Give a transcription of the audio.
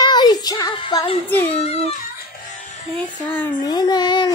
Fondue.